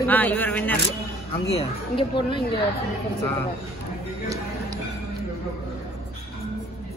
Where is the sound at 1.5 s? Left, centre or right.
Centre.